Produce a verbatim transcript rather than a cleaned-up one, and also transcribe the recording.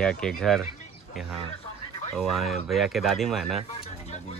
भैया के घर यहाँ, वहाँ भैया के दादी माँ है ना।